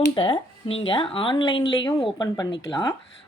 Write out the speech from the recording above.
அக்கௌண்ட்டை நீங்கள் ஆன்லைன்லேயும் ஓப்பன் பண்ணிக்கலாம்.